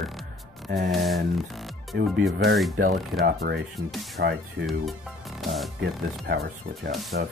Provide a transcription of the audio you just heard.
And it would be a very delicate operation to try to get this power switch out. So if